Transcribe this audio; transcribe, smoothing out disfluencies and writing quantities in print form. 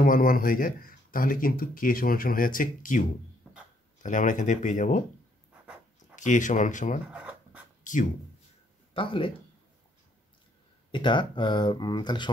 মান 1 হয়ে যায়, তাহলে কিন্তু কে সমান সমান হয়ে যাচ্ছে কিউ। তাহলে আমরা এখান থেকে পেয়ে যাব কে সমান সমান কিউ। তাহলে এটা তাহলে।